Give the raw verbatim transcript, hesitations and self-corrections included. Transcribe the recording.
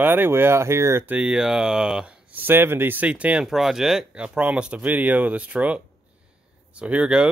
Alrighty, we out here at the uh, seventy C ten project. I promised a video of this truck. So here goes.